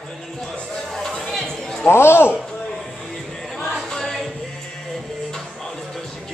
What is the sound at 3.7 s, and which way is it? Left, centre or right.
Choir, centre.